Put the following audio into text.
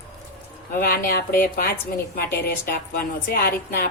હવે આને આપણે 5 મિનિટ માટે રેસ્ટ આપવાનો છે. આ રીતના.